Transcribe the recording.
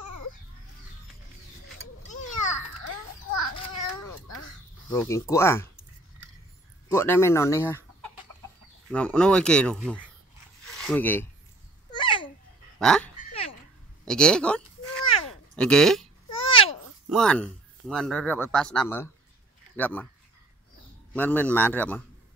រកគីងគក់អាគក់ដែរមែននៅនេះហ៎នោះអីគេនោះនោះអីគេបាទអីគេកូនអីគេមាន់មាន់រៀបឲ្យប៉ាស្ដាប់មើលរៀបមកមាន់មានប៉ុន្មានរៀបមក។